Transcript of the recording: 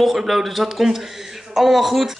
Uploaden. Dus dat komt allemaal goed.